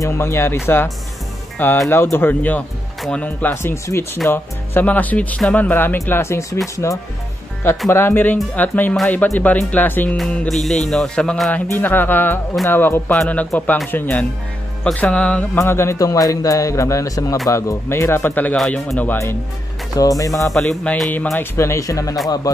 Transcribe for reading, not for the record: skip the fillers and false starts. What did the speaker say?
Yung mangyari sa loud horn nyo, kung anong klaseng switch, no. Sa mga switch naman, maraming klaseng switch, no. At marami ring, at may mga iba't iba ring klaseng relay, no. Sa mga hindi nakakaunawa kung paano nagpa-function yan, pag sa mga ganitong wiring diagram, lalo na sa mga bago, mahirapan talaga kayong unawain. So may mga explanation naman ako about.